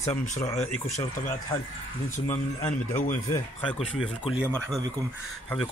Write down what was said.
مشروع ايكو شباب بطبيعة الحال اللي أنتم من الآن مدعوين فيه، واخا يكون شوية في الكلية. مرحبا بكم، مرحبا بكم.